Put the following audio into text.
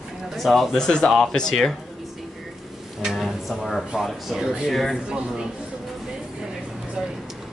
So this is the office here, and some of our products over here.